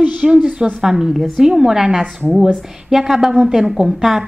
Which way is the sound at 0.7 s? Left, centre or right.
Centre.